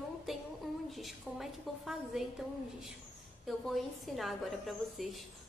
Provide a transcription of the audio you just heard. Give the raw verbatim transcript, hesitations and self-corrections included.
Não tenho um disco, como é que vou fazer então um disco? Eu vou ensinar agora pra vocês.